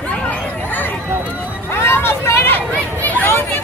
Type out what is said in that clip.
I almost made it!